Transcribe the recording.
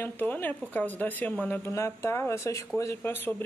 Aumentou, né, por causa da semana do Natal, essas coisas para